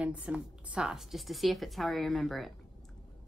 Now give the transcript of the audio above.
And some sauce just to see if it's how I remember it.